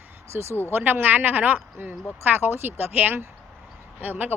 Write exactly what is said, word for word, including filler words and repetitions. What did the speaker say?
สู้ๆคนทำงานนะคะเนาะอืมบ่ค่าครองชีพก็แพง เออมันก็